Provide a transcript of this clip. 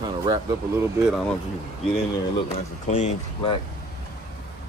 Kind of wrapped up a little bit. I don't know if you can get in there and look nice and clean, black.